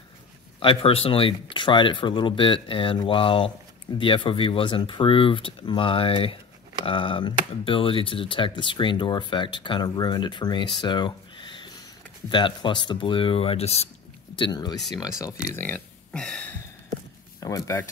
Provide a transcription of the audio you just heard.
I personally tried it for a little bit, and while the FOV was improved, my ability to detect the screen door effect kind of ruined it for me. So that plus the blue, I just didn't really see myself using it. I went back to